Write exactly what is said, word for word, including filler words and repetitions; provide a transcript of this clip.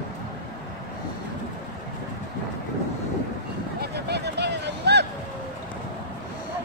Bajen, bajen, bajen, ayudar.